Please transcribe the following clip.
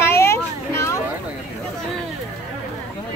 Try it? No.